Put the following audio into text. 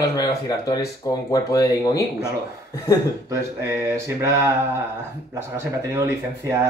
Los velociraptores con cuerpo de Deinonychus. Claro. Entonces, la saga siempre ha tenido licencia